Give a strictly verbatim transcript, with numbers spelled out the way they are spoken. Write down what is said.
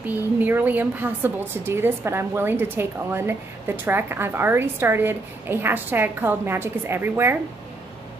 Be nearly impossible to do this, but I'm willing to take on the trek. I've already started a hashtag called Magic is Everywhere.